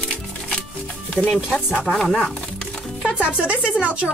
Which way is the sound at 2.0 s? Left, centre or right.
Centre.